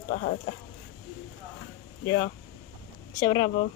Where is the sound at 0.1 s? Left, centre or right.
Left.